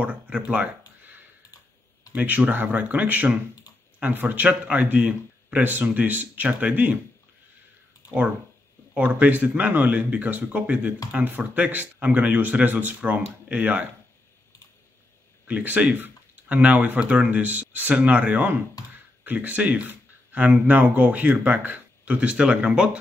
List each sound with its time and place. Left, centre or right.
0.0 s a sound: centre
2.1 s speech: right
8.9 s speech: right
15.4 s speech: right
18.8 s speech: left
19.2 s speech: right